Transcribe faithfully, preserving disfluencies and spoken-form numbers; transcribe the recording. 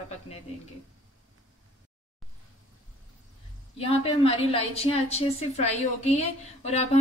पकने देंगे। यहाँ पे हमारी इलायचियाँ अच्छे से फ्राई हो गई हैं और अब हम।